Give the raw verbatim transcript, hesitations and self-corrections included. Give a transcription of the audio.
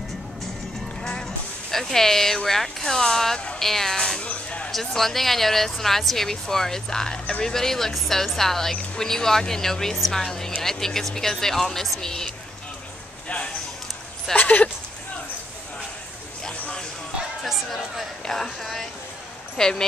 Okay. Okay, we're at Co-op, and just one thing I noticed when I was here before is that everybody looks so sad. Like, when you walk in, nobody's smiling, and I think it's because they all miss me. So, yeah. Press the middle button. Yeah. Okay. Okay, make.